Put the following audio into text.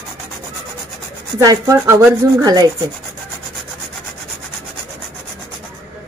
जायफळ आवर्जून घालायचे.